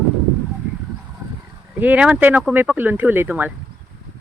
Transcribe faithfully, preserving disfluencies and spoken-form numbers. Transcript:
हे ना म्हणते नको, मी पकडून ठेवले तुम्हाला.